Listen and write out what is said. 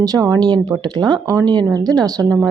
கொஞ்சம் ஆனியன் போட்டுக்கலாம். ஆனியன் வந்து நான் சொன்ன மாதிரி.